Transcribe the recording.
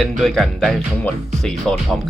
ล่นด้วยกันได้ทั้งหมด 4 โซนพร้อม